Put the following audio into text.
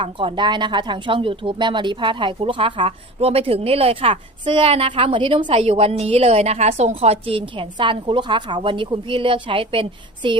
งก่อนได้นะคะ ทางช่อง YouTube แม่มารีผ้าไทยคุณลูกค้าคะรวมไปถึงนี่เลยค่ะ เสื้อนะคะ เหมือนที่นุ่มใส่อยู่วันนี้เลยนะคะ ทรงคอจีนแขนสั้นคุณลูกค้าขาวันนี้คุณพี่เลือกใช้เป็นสี